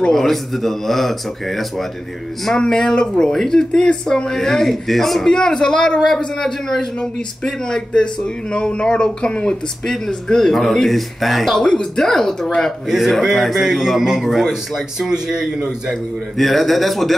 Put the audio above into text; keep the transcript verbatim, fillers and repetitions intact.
Oh, this is the deluxe. Okay, that's why I didn't hear this. My man Laroi, he just did something. hey, Yeah, he did I'm gonna be honest, a lot of rappers in our generation don't be spitting like this. So you know, Nardo coming with the spitting is good. Nardo did his thing. I thought we was done with the rappers. Yeah, It's a very, very unique voice. Like, as soon as you hear, you know exactly who that is. Yeah, that, that, that's what.